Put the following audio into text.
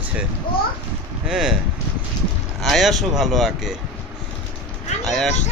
হ্যাঁ, আয়াসও ভালো আঁকে। আয়াস।